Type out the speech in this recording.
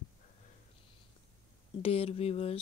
Dear viewers.